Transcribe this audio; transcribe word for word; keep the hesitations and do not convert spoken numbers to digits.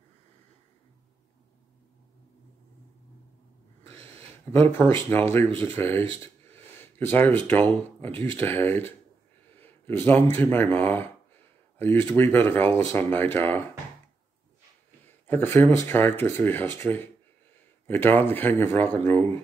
A bit of personality was advised, because I was dull and used to hide. It was nothing to my ma. I used a wee bit of Elvis on my da. Pick a famous character through history. My dad, the king of rock and roll.